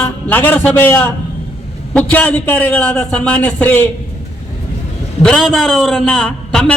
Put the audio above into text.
ನಗರಸಭೆಯ ಮುಖ್ಯಾಧಿಕಾರಿಗಳಾದ ಸನ್ಮಾನ್ಯ ಶ್ರೀ ಬಿರಾದಾರ್ ಅವರನ್ನ ತಮ್ಮೆಲ್ಲ.